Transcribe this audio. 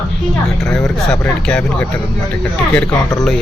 డ్రైవర్కి separate cabin కట్టారనమాట. ఇక్కడ ticket కౌంటర్లో.